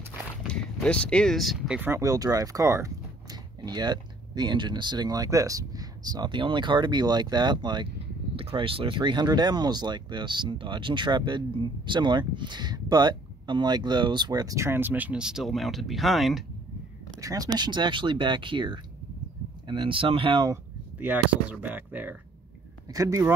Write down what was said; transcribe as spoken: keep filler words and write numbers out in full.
This is a front-wheel drive car, and yet the engine is sitting like this. It's not the only car to be like that, like the Chrysler three hundred M was like this, and Dodge Intrepid, and similar. But unlike those where the transmission is still mounted behind, the transmission's actually back here, and then somehow the axles are back there. I could be wrong.